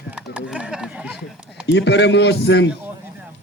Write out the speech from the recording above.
І переможцем.